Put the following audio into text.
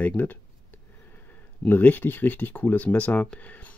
Ein richtig, richtig cooles Messer.